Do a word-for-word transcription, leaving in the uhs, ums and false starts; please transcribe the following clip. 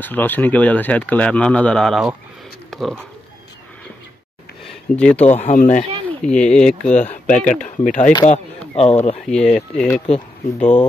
रोशनी की वजह से शायद क्लियर ना नज़र आ रहा हो। तो जी तो हमने ये एक पैकेट मिठाई का और ये एक दो।